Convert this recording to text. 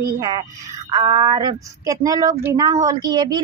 है। और कितने लोग बिना होल किए भी।